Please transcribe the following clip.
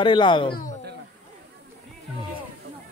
Helado.